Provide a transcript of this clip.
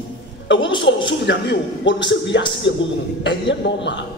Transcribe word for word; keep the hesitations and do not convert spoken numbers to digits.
Ɛwɔm sɛ ɔnsom Nyame o, wɔnom sɛ wiase deɛ ɛwɔ mu no ɛnyɛ normal.